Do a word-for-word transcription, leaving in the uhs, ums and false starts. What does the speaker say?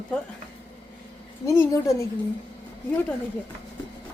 അപ്പോൾ മിനി ഇങ്ങോട്ട് വന്നിക്ക്, മിനി ഇങ്ങോട്ട് വന്നിക്ക്.